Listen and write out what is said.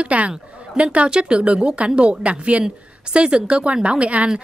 Đảng, nâng cao chất lượng đội ngũ cán bộ, đảng viên, xây dựng cơ quan báo Nghệ An.